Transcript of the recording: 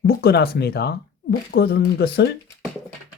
묶어놨습니다. 묶어둔 것을